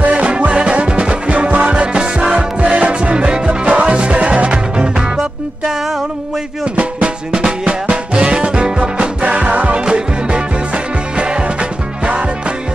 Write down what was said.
Anywhere. If you wanna do something to make the boys stare, leap up and down and wave your knickers in the air. Yeah, leap up and down, wave your knickers in the air. Gotta do.